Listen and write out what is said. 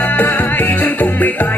ฉันคงไม่ตาย